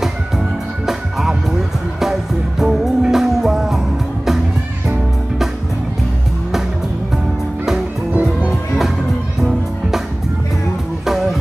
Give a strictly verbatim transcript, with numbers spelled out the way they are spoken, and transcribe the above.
A noite vai ser boa.